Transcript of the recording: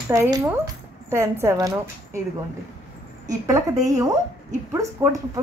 Time 10:07. ఇదిగోండి ఈ పిలక దెయ్యం ఇప్పుడు స్కూటర్.